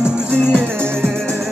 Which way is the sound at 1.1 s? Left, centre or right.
Centre.